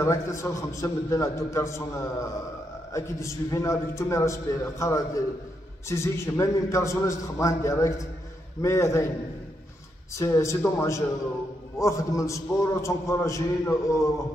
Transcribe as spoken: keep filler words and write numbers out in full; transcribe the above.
Direct تصل خمسة مدنا deux personnes أكيد suivina avec tous mes respects قرا سي زيك même une personne تخدم direct mais ذاين c'est c'est dommage. وخدم ال sport تنكوراجين.